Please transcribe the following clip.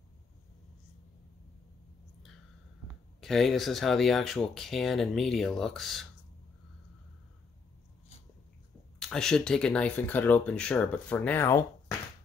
Okay, this is how the actual can and media looks. I should take a knife and cut it open, sure, but for now,